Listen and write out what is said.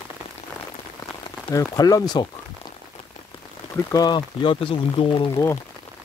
네, 관람석. 그러니까 이 앞에서 운동하는 거.